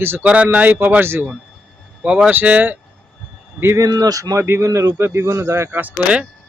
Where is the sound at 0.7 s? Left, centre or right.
Right.